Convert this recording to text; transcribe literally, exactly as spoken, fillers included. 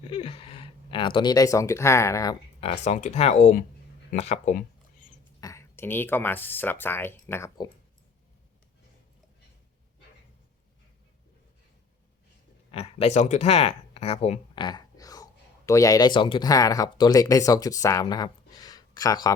อ่าตัวนี้ได้ สองจุดห้า นะครับอ่าสองจุดห้า โอห์มนะครับผม อ่ะทีนี้ก็มาสลับสายนะครับผม อ่ะได้ สองจุดห้า นะครับผมอ่ะ ตัวใหญ่ได้ สองจุดห้า นะครับ ตัวเล็กได้ สองจุดสาม นะครับ ค่าความ